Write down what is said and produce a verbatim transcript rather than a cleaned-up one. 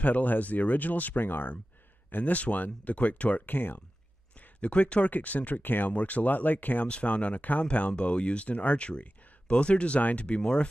Pedal has the original spring arm, and this one the QuickTorq cam. The QuickTorq eccentric cam works a lot like cams found on a compound bow used in archery. Both are designed to be more